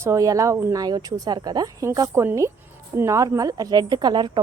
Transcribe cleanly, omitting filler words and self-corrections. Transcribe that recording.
So ఎలా ఉన్నాయో చూసారు కదా. ఇంకా కొన్ని normal red colour.